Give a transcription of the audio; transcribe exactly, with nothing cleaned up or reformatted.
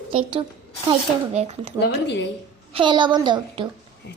একটু খাইতে হবে এখন তোমাকে। লবণ দিলে? হ্যাঁ, লবণ দাও একটু।